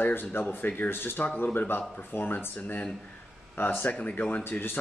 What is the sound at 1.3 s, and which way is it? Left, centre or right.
Speech, left.